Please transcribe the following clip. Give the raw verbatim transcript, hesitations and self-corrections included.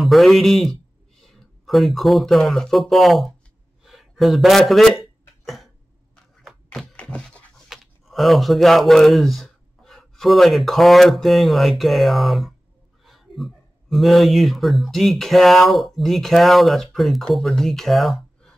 Brady. Pretty cool throwing the football. Here's the back of it. I also got was for like a car thing, like a um, mill used for decal. Decal, that's pretty cool for decal.